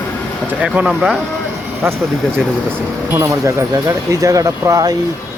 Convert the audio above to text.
আচ্ছা, এখন আমরা রাস্তা দিকে চলে যেতেছি। এখন আমার জায়গার এই জায়গাটা প্রায়